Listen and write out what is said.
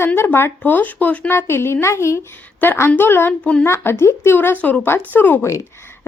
संदर्भात ठोस घोषणा केली नाही तर आंदोलन पुन्हा अधिक तीव्र स्वरूपात सुरू होईल.